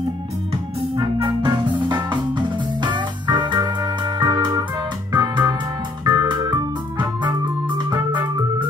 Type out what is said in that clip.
(no speech)